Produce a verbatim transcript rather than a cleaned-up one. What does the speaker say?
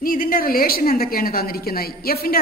ഇനി ഇതിന്റെ റിലേഷൻ എന്തൊക്കെയാണ് തന്നിരിക്കുന്നത്? എഫിന്റെ.